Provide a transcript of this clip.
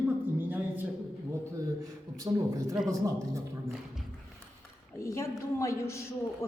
І міняється от обстановка. І треба знати, як робити. Я думаю, що